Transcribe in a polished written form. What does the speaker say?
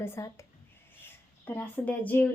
7. तर असं द्या जेव.